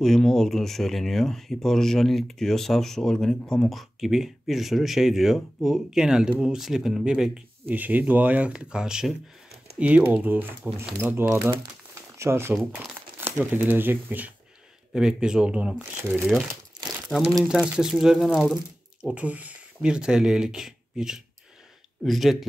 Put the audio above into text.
Uyumu olduğu söyleniyor. Hipoalerjenik diyor. Saf su, organik pamuk gibi bir sürü şey diyor. Bu genelde bu Sleepy'nin bebek şeyi doğaya karşı iyi olduğu konusunda doğada çarçabuk yok edilecek bir bebek bezi olduğunu söylüyor. Ben bunu internet sitesi üzerinden aldım. 31 TL'lik bir ücretle.